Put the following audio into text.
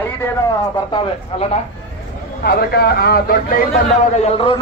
ಐದೇನೋ ಬರ್ತಾವೆ ಅಲ್ಲಣ್ಣ. ಅದಕ್ಕ ಆ ದೊಡ್ಡ ಲೈನ್ ಬಂದವಾಗ ಎಲ್ರೂ.